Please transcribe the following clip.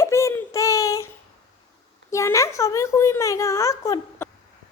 เป็นแต่ เดี๋ยวนะขอไปคุยใหม่ก่อนว่ากด